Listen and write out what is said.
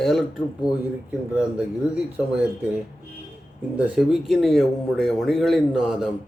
செயலற்று போயிருக்கின்ற அந்த இறுதி சமயத்தில் இந்த செவிக்கினிய உம்முடைய மணிகளின் நாதம்.